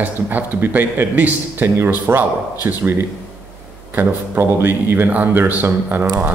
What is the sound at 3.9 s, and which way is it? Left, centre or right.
A man's voice, right.